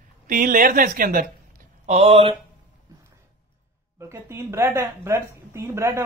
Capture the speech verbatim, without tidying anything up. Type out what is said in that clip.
तीन लेयर्स हैं इसके अंदर, और बल्कि तीन ब्रेड है, ब्रेड तीन ब्रेड है।